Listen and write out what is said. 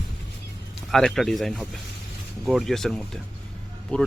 আরেকটা ডিজাইন হবে গর্জিয়াসের মধ্যে, পুরো।